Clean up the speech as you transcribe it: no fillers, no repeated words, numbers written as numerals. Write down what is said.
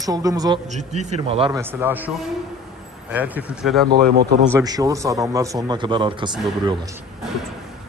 Olduğumuz o ciddi firmalar mesela şu. Eğer ki filtreden dolayı motorunuzda bir şey olursa adamlar sonuna kadar arkasında duruyorlar. Tut.